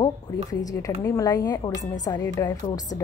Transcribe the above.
और ये फ्रिज की ठंडी मलाई है और इसमें सारे ड्राई फ्रूट्स।